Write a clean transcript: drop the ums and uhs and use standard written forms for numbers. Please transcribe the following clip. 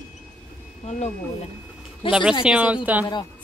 Non lo vuole. La prossima volta. Però.